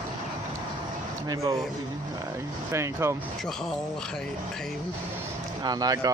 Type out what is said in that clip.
Rainbow Haven. Come. Johal Haven. And I got.